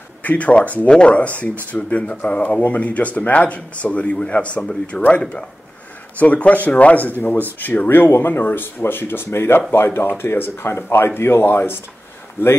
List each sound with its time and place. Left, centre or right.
0.2 s speech: left; by 5.0 s centre
6.1 s speech: left